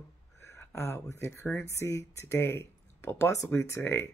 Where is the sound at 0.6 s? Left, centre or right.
Left.